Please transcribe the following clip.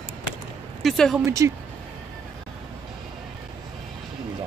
You say homie G.